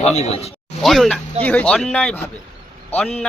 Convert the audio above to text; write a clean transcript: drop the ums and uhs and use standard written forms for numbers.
আমি বলছি। কি হয়েছিল? অন্যায়ভাবে।